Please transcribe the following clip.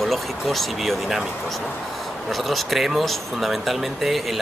Ecológicos y biodinámicos, ¿no? Nosotros creemos fundamentalmente en